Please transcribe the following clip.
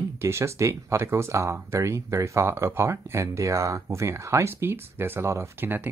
Gaseous state, particles are very, very far apart and they are moving at high speeds. There's a lot of kinetic